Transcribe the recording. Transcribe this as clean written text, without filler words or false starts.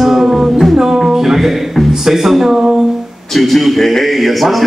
No, you know. Can I get say something? No. 2 2. Hey, hey, yes, yes,